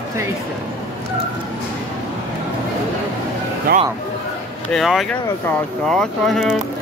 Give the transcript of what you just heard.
Taste it. Yum. Yeah, I got a sauce right here.